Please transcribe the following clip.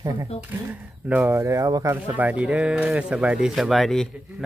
ໂດຍ ເອົາ ບ່າວຄຳ ສະບາຍດີເດີ ສະບາຍດີ ສະບາຍດີ.